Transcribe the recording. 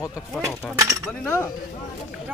बहुत एक्सपर्ट होता है। बनी ना।